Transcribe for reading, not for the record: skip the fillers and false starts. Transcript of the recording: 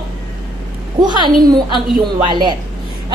Kuhanin mo ang iyong wallet.